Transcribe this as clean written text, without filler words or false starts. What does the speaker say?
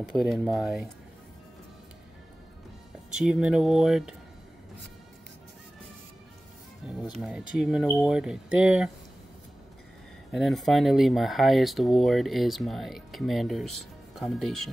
Put in my achievement award. It was my achievement award right there. And then finally, my highest award is my Commander's Commendation.